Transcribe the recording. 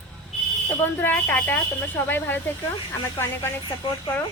তো বন্ধুরা টাটা, তোমরা সবাই ভালো থেকো, আমাকে অনেক অনেক সাপোর্ট করো।